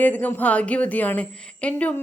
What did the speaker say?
വളരെയധികം ഭാഗ്യവതിയാണ്. എന്റെ ഉമ്മ.